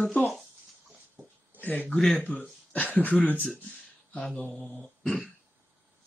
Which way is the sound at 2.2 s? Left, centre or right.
Left.